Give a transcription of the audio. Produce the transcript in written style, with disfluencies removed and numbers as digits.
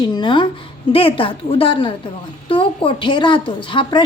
चिन्ह देतात. उदाहरणार्थ बघा, तू कोठे राहतोस हा प्रश्न.